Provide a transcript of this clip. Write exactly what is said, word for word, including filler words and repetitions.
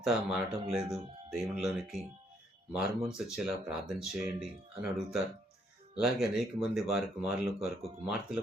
మారటం లేదు, దేవునిలోనికి మారుమనసు వచ్చేలా ప్రార్థన చేయండి అని అడుగుతారు. అలాగే అనేక మంది వారి కుమారుల కొరకు, కుమార్తెల.